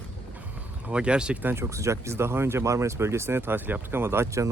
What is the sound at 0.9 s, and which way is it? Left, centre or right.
Speech, centre.